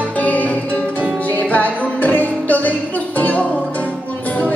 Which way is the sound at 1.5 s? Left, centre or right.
Left.